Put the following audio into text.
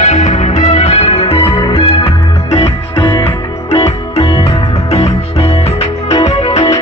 (no speech)